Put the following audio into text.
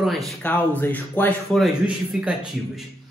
As causas, quais foram as justificativas?